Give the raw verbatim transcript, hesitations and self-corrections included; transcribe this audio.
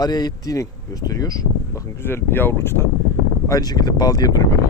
Araya gittiğini gösteriyor. Bakın güzel bir yavru çıta. Aynı şekilde bal diye durum yok.